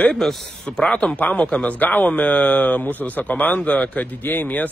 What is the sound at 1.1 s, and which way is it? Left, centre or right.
Speech, left.